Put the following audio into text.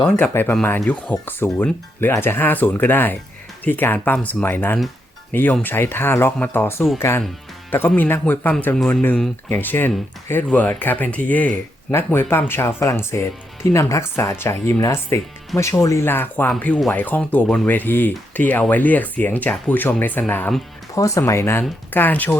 ย้อนกลับไปประมาณยุค 60 หรืออาจจะ 50 ก็ได้ ที่การปล้ำสมัยนั้น นิยมใช้ท่าล็อกมาต่อสู้กัน แต่ก็มีนักมวยปล้ำจำนวนหนึ่ง อย่างเช่นเอ็ดเวิร์ด คาร์เพนทิเย่นักมวยปล้ำชาวฝรั่งเศส ที่นำทักษะจากยิมนาสติก มาโชว์ลีลาความพลิ้วไหวคล่องตัวบนเวที ที่เอาไว้เรียกเสียงจากผู้ชมในสนาม เพราะสมัยนั้นการโชว์